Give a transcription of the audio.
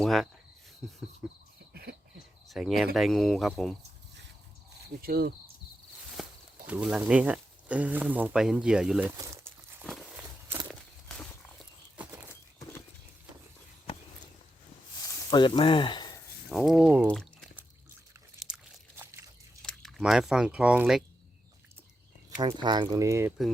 ฮะ ใส่แงบได้งูครับผม ดูชื่อ ดูหลังนี้ฮะ เออมองไปเห็นเหยื่ออยู่เลย เปิดมา โอ้ ไม้ฝั่งคลองเล็ก ข้างทางตรงนี้เพิ่ง